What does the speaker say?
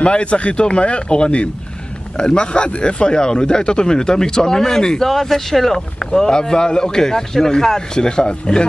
מה העץ הכי טוב מהר? אורנים. מה אחד? איפה היער? הוא יודע יותר טוב ממני, יותר מקצוע ממני. כל האזור הזה שלו. אבל אוקיי. רק של אחד. של אחד.